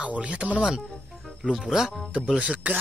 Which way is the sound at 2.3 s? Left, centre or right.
Right.